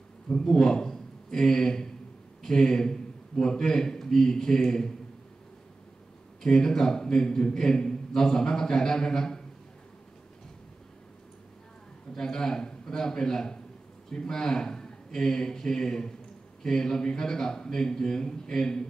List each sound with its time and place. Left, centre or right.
0.4 s a man's voice: centre
6.4 s a man's voice: centre
12.2 s a man's voice: centre